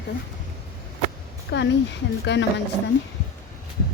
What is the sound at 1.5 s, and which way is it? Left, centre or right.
Speech, left.